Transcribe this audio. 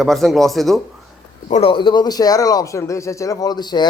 പരസ്യം ക്ലോസ് ചെയ്തു. ഇപ്പോൾ ഇത് നമുക്ക് ഷെയർ ഉള്ള ഓപ്ഷൻ ഉണ്ട്. പക്ഷേ ചില ഫോണിൽ ഷെയർ.